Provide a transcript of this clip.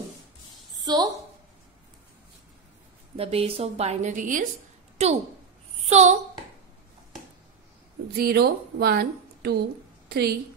So the base of binary is 2. So 0, 1, 2, 3,